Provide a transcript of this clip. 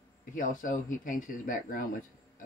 He paints his background with